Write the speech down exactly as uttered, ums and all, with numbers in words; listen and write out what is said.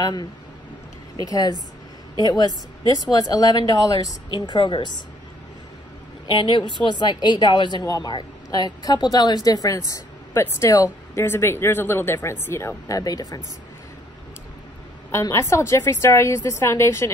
Um, because it was, this was eleven dollars in Kroger's. And it was, was like eight dollars in Walmart. A couple dollars difference, but still, there's a big, there's a little difference, you know, a big difference. Um, I saw Jeffree Star use this foundation.